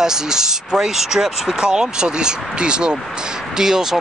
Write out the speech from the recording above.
Has these spray strips, we call them. So these little deals on